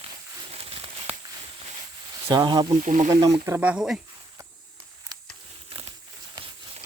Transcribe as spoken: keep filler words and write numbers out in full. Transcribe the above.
Sa hapon po magandang magtrabaho eh.